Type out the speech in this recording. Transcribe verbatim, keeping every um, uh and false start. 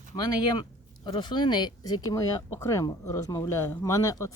У мене є рослини, з якими я окремо розмовляю. У мене.